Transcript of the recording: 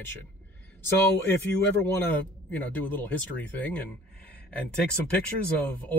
So if you ever want to, you know, do a little history thing and take some pictures of